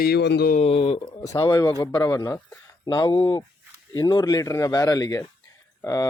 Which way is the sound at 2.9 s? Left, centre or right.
Left.